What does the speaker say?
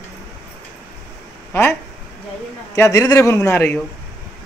हैं? क्या धीरे धीरे गुनगुना रही हो?